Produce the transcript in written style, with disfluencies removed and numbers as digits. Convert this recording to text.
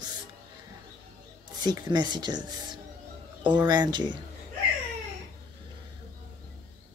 Seek the messages all around you.